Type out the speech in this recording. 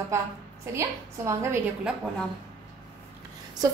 சரியா? ஸோ வாங்க வீடியோக்குள்ளே போகலாம். ஸோ.